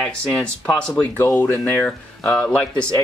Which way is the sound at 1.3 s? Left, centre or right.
Left.